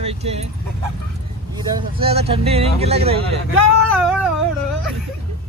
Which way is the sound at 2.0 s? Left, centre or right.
Right.